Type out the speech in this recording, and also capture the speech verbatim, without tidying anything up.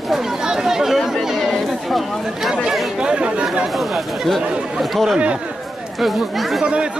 え、通れんの？